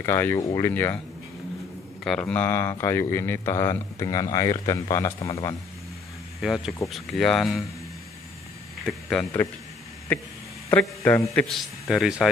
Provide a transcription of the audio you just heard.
Kayu ulin ya, karena kayu ini tahan dengan air dan panas teman-teman. Ya cukup sekian trik dan tips dari saya.